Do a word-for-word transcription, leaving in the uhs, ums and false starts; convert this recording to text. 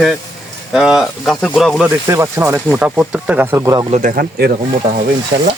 আহ, গাছের গোড়াগুলো দেখতেই পাচ্ছেন অনেক মোটা, প্রত্যেকটা গাছের গোড়াগুলো দেখান এরকম মোটা হবে ইনশাল্লাহ।